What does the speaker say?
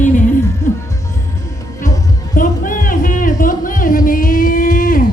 แหม เอาตบมือค่ะตบมือค่ะแม่